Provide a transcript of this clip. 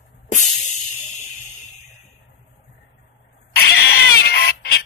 Good.